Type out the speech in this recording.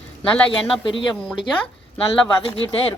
நல்லா எண்ணெய் பிரிய முடியும், நல்லா வதக்கிட்டே.